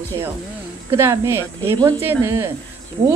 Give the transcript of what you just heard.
보세요. 그 다음에 네 번째는.